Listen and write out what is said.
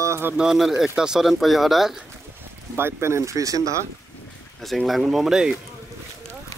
Non ekta soren pa hadak bike pen entry sin da. Asing langun bom dei.